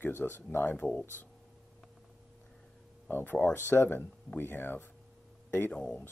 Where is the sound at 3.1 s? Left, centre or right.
Left.